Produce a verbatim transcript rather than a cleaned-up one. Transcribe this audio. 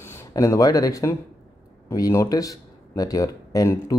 And in the y direction, we notice that your N two.